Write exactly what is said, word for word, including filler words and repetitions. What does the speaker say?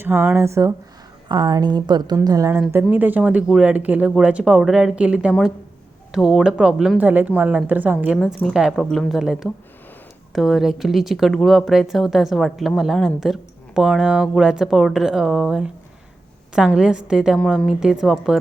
छान असं. आणि परतून झाल्यानंतर मी त्याच्यामध्ये गूळ ॲड केलं. गुळाची पावडर ॲड केली, त्यामुळे थोडं प्रॉब्लेम झाला आहे. तुम्हाला नंतर सांगेनच मी काय प्रॉब्लेम झाला आहे तो. तर ॲक्च्युली चिकट गूळ वापरायचा होता असं वाटलं मला नंतर, पण गुळाचं पावडर चांगली असते, त्यामुळं मी तेच वापर.